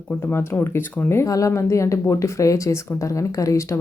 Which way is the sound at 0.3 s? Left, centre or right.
Left.